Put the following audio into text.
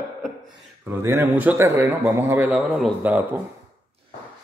Pero tiene mucho terreno. Vamos a ver ahora los datos.